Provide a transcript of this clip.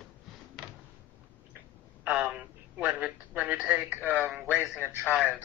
When we take raising a child.